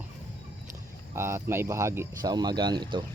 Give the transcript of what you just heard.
At maibahagi sa umagang ito.